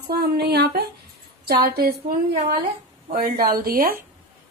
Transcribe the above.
तो हमने यहाँ पे 4 टीस्पून ये वाले ऑयल डाल दिए।